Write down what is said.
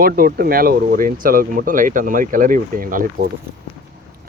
போட்டு விட்டு மேலே ஒரு இன்ச் அளவுக்கு மட்டும் லைட் அந்த மாதிரி கிளறி விட்டீங்கனாலே போதும்.